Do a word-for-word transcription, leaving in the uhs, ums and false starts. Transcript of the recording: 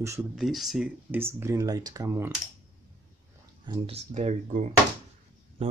You should see this green light come on, and there we go. Now.